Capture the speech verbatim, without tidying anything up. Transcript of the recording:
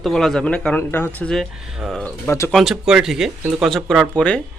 তো বলা যাবে না, কারণ এটা হচ্ছে যে বাচ্চা কনসেপ্ট করে ঠিকই, কিন্তু কনসেপ্ট করার পরে।